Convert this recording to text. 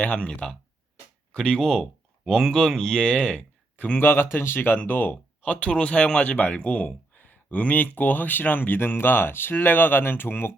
합니다. 그리고 원금 이외에 금과 같은 시간도 허투루 사용하지 말고 의미 있고 확실한 믿음과 신뢰가 가는 종목.